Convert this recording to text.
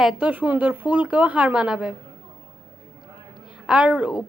এত সুন্দর, ফুলকেও হার মানাবে। আর।